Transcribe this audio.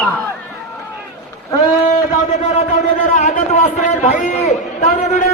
ए, जाऊ दे जरा, जाऊ दे जरा, आदत वासरे भाई, जाऊ दे.